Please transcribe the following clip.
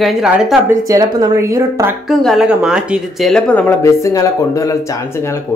കഴിഞ്ഞിട്ട് അടുത്ത അപ്ഡേറ്റ് ചിലപ്പോൾ നമ്മൾ ഈ ഒരു ട്രക്കും കാലൊക്കെ മാറ്റിയിട്ട് ചിലപ്പോൾ നമ്മളെ ബസ്സും കാലം കൊണ്ടുവരാൻ ചാൻസും കാലൊക്കെ.